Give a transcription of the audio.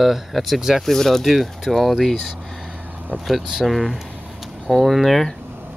That's exactly what I'll do to all these. I'll put some hole in there.